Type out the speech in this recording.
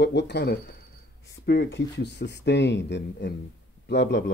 What kind of spirit keeps you sustained and blah, blah, blah.